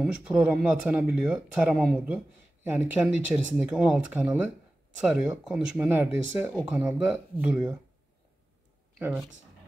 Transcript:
Programla atanabiliyor. Tarama modu. Yani kendi içerisindeki 16 kanalı tarıyor. Konuşma neredeyse o kanalda duruyor. Evet.